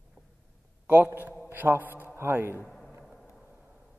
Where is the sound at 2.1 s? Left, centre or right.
Right.